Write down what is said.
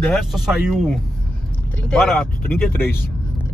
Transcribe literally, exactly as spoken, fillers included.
Dessa saiu trinta e oito. Barato, trinta e três.